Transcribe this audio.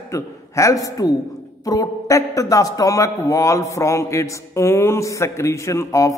Helps to protect the stomach wall from its own secretion of